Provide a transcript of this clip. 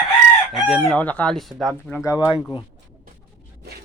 Eh, di naman ako nakalis. Sa dami po ng gawain ko.